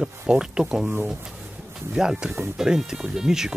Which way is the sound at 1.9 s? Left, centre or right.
Centre.